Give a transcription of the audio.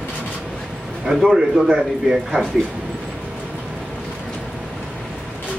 很多人都在那边看病。